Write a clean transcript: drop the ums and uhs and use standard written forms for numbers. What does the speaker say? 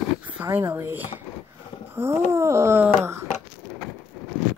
Finally. Oh.